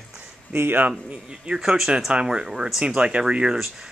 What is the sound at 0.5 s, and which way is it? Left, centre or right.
Speech, right.